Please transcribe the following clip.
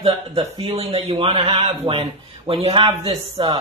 The feeling that you want to have when you have this.